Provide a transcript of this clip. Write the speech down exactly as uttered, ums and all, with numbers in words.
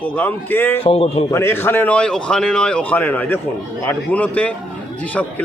প্রোগ্রামকে সংগঠন মানে এখানে নয়, ওখানে নয়, ওখানে নয়। দেখুন, মাঠগুলোতে যেসব।